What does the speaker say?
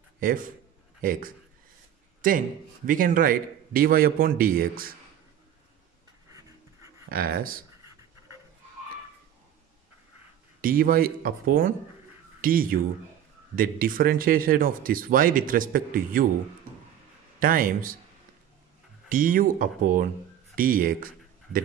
Fx. Then we can write dy upon dx as dy upon du, the differentiation of this y with respect to u, times du upon dx, the